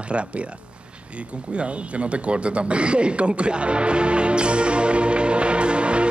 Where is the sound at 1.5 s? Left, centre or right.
Right.